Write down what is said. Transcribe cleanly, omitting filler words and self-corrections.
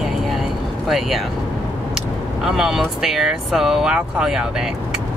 But yeah, I'm almost there, so I'll call y'all back.